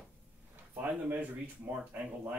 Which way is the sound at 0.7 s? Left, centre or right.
Right.